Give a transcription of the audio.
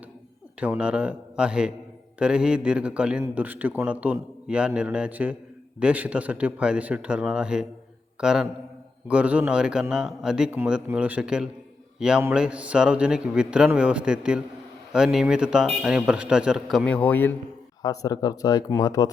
ठेवणार आहे. तरीही दीर्घकालीन दृष्टिकोनातून या निर्णयाचे देशहितासाठी फायदेशीर ठरणार आहे, कारण गरजू नागरिकांना अधिक मदत मिळू शकेल. यामुळे सार्वजनिक वितरण व्यवस्थेतील अनियमितता आणि भ्रष्टाचार कमी होईल. हा सरकारचा एक महत्त्वाचा.